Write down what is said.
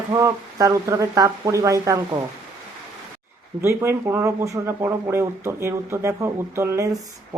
দেখো, তার উত্তর হবে তাপ পরিবাহিতাঙ্ক। 2.15 প্রশ্নটা পড়ো, পড়ে এর উত্তর দেখো, উত্তল লেন্স।